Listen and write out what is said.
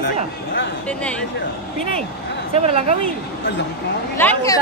Penang. Penang. Saya pada Langkawi. Langkawi.